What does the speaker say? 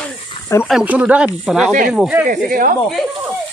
Ay, magsunod na kay panaon tayo mo. Sige, sige, oh.